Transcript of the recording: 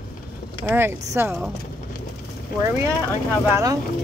All right, so where are we at? On Calvada?